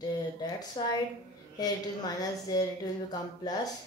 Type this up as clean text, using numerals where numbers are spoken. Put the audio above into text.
that side. Here it is minus, there it will become plus.